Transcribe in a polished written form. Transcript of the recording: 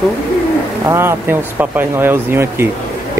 Ah, tem uns Papai Noelzinho aqui.